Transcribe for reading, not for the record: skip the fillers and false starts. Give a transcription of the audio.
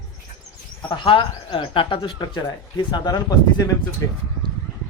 आता हा टाटाचं स्ट्रक्चर आहे. हे साधारण 35 mmचं फ्रेम.